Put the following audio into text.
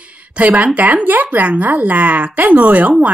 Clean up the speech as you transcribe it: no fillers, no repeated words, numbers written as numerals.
Thì bạn cảm giác rằng á, là cái người ở ngoài.